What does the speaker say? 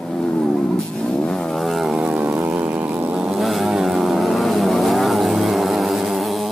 (no speech)